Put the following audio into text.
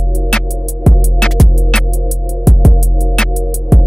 (no speech)